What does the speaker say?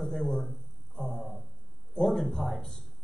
They were organ pipes.